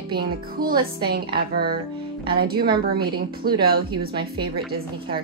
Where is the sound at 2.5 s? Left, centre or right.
Centre.